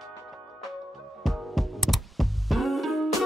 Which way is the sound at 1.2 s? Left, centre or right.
Centre.